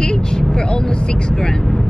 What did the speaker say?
For almost 6 grand.